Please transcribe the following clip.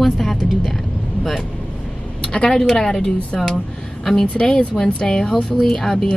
Wants to have to do that? But I gotta do what I gotta do. So I mean, today is Wednesday. Hopefully I'll be